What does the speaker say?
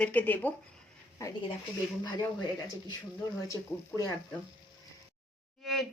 দেবো। আর এদিকে দেখো বেগুন ভাজাও হয়ে গেছে, কি সুন্দর হয়েছে, কুরকুরে একদম।